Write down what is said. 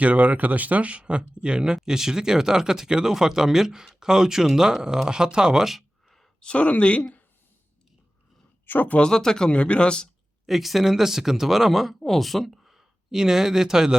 Var arkadaşlar. Yerine geçirdik. Evet, arka tekerde ufaktan bir kauçuğunda hata var. Sorun değil. Çok fazla takılmıyor. Biraz ekseninde sıkıntı var ama olsun. Yine detaylar.